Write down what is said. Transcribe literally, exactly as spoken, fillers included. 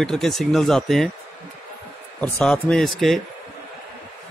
Metre के signals आते हैं और साथ में इसके।